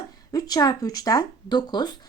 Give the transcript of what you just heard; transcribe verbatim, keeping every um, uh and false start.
üç çarpı üçten dokuz.